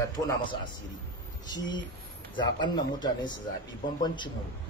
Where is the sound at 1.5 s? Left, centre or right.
Centre.